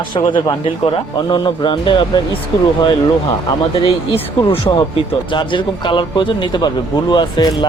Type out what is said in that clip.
500 গজের বান্ডিল করা। অন্য অন্য ব্র্যান্ডের আপনার স্ক্রু হয় লোহা, আমাদের এই স্ক্রু সহ পিতল। যার যেরকম কালার প্রয়োজন নিতে পারবে। ব্লু আছে,